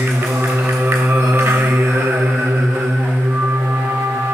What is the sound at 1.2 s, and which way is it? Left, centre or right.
Mantra, right.